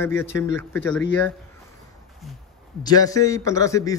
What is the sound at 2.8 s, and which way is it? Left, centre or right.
A man's voice, centre.